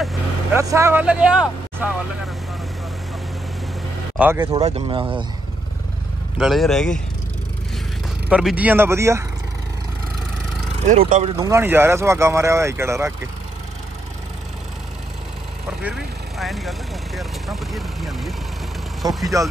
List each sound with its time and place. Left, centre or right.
0.0 s speech: centre
4.2 s speech: centre
4.6 s speech: right
6.3 s speech: centre
8.3 s speech: centre
10.9 s speech: right
11.3 s speech: centre
15.8 s speech: centre
19.0 s speech: centre